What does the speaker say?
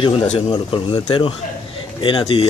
Fundación Nueva Luz para el Mundo Entero, en actividad.